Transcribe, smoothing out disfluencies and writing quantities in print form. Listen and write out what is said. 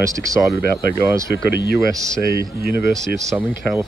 Most excited about though, guys, we've got a USC, University of Southern California.